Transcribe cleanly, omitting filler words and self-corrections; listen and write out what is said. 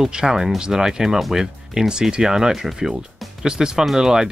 Challenge that I came up with in CTR Nitrofueled. Just this fun little idea.